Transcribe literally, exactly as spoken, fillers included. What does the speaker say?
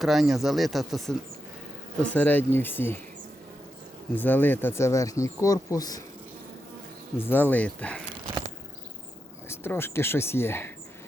Крайня залита, то, то середні всі. Залита — це верхній корпус. Залита. Ось трошки щось є.